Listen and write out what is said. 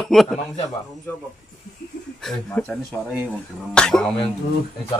Namamu siapa? Siapa? Macane suaranya wong gereng. Namamu yang suara.